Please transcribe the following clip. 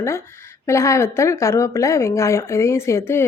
மிளகாய் வத்தல், கருவேப்பிலை, வெங்காயம் இதையும் சேர்த்து.